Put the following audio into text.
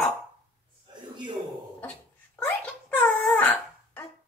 아유 귀여워.